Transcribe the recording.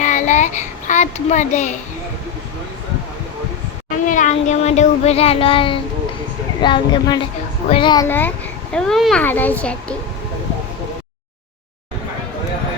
आलोय आतमध्ये. आम्ही रांगेमध्ये उभे राहिलो आहे, रांगेमध्ये उभे राहिलो आहे महाराजसाठी.